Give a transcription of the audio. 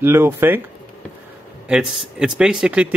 Little thing. It's basically